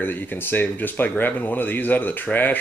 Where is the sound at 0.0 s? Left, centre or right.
Left.